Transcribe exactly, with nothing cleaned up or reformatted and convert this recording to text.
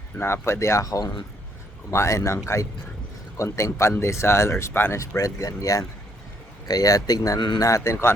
Na pwede akong kumain ng kahit konting pandesal or Spanish bread, ganyan. Kaya tignan natin kung